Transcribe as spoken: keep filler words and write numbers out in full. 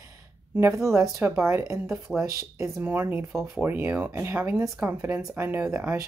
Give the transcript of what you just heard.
Nevertheless, to abide in the flesh is more needful for you. And having this confidence, I know that I